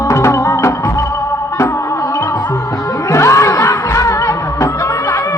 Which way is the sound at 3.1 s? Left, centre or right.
Left.